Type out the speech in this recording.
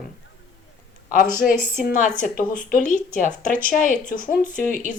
А вже з 17 століття втрачає цю функцію і